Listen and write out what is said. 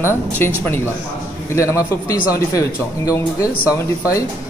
Change பண்ணிக்கலாம். இல்லை, நம்ம 50 75 வச்சோம். இங்கே உங்களுக்கு 75.